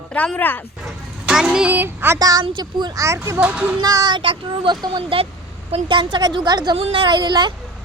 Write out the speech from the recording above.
राम राम. आणि आता आमचे RK भाऊ पुन्हा ट्रॅक्टरवर बसतो म्हणतायत, पण त्यांचा काय जुगाड जमून नाही राहिलेला आहे.